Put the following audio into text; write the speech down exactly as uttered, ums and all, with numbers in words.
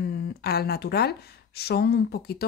Al natural son un poquito